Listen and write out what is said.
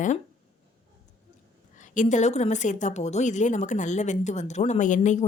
இந்த அளவுக்கு நம்ம சேர்த்தா போதும். இதுலேயே நமக்கு நல்லா வெந்து வந்துடும். நம்ம எண்ணெயும்